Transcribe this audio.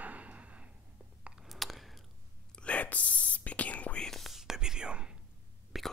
Let's begin with the video. Because